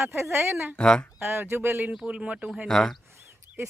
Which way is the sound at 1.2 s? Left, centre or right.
Right.